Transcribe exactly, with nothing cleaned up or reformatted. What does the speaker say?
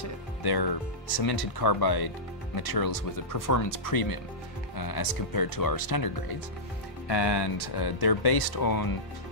They're cemented carbide materials with a performance premium uh, as compared to our standard grades. And uh, they're based on